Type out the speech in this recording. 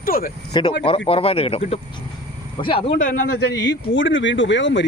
അത് കിട്ടും, ഉറപ്പായിട്ട് കിട്ടും. കിട്ടും. പക്ഷെ അതുകൊണ്ട് എന്നാന്ന് വെച്ചാൽ ഈ കൂടിന് വീണ്ടും ഉപയോഗം വരും.